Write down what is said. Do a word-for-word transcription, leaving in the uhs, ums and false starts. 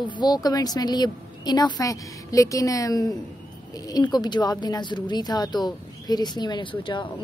वो कमेंट्स मेरे लिए इनफ हैं, लेकिन इनको भी जवाब देना ज़रूरी था, तो फिर इसलिए मैंने सोचा।